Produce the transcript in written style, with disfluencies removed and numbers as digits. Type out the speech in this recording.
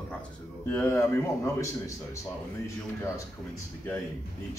Practice as well. Yeah, I mean, what I'm noticing is though, it's like when these young guys come into the game, each